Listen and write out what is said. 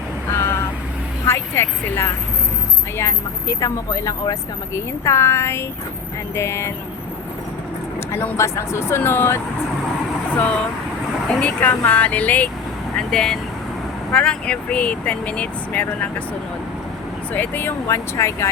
High-tech sila. Ayan, makikita mo kung ilang oras ka maghihintay. And then, anong bus ang susunod. So, hindi ka malilate. And then, parang every 10 minutes meron ng kasunod. So, ito yung Wan Chai, guys.